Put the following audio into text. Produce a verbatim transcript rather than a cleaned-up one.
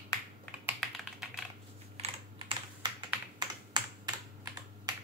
(no speech)